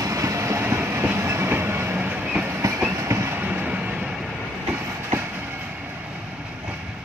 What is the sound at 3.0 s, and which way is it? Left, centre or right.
Train, right.